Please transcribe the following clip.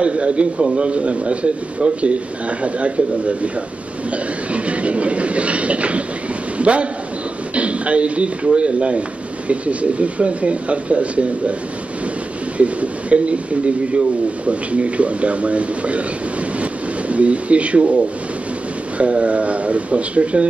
I didn't consult them. I said, okay, I had acted on their behalf. But I did draw a line. It is a different thing after saying that if any individual will continue to undermine the fight. The issue of reconstructing.